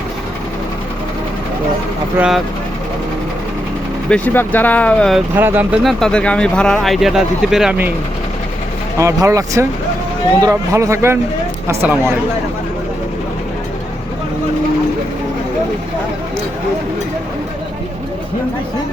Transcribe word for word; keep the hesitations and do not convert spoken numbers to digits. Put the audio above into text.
তো আপনারা বেশিরভাগ যারা ভাড়া জানতেন না তাদেরকে আমি ভাড়ার আইডিয়াটা দিতে পেরে আমি আমার ভালো লাগছে। বন্ধুরা ভালো থাকবেন, আসসালামু আলাইকুম।